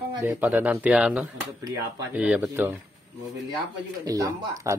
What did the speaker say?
Daripada nanti anu. Untuk beli apa juga. Iya, betul. Mau beli apa juga ditambah. Iya.